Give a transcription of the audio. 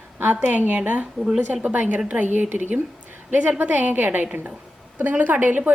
ആ തേങ്ങയുടെ ഉള്ളിൽ ചിലപ്പോൾ ഭയങ്കര ഡ്രൈ ആയിട്ടിരിക്കും, അല്ലെങ്കിൽ ചിലപ്പോൾ തേങ്ങ കേടായിട്ടുണ്ടാവും. അപ്പോൾ നിങ്ങൾ കടയിൽ പോയി.